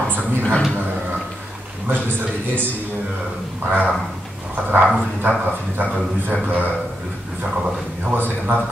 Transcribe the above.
مسمينها المجلس الرئاسي، معناها خاطر عملوه في نطاق الوفاق الوطني. هو الناطق.